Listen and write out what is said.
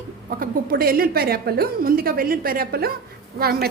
ఒక గుప్పుడు ఎల్లుల్లిపాయ రెప్పలు. ముందుగా వెల్లుల్లిపాయ రెప్పలు.